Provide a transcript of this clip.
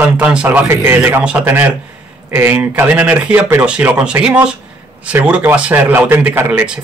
Tan salvaje que llegamos a tener en Cadena Energía, pero si lo conseguimos, seguro que va a ser la auténtica releche.